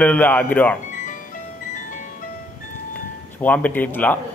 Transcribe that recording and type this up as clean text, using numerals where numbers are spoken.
ഒരു ആഗ്രഹമാണ്, പോകാൻ പറ്റിയിട്ടില്ല.